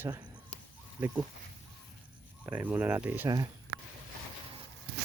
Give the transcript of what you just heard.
Isa. Balik ko. Try muna natin isa.